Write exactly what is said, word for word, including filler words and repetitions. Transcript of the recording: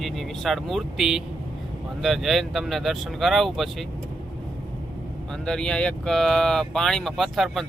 વિશાળ મૂર્તિ. અંદર જઈને તમને દર્શન કરાવું પછી. અંદર અહીંયા એક અ, પાણીમાં પથ્થર પણ.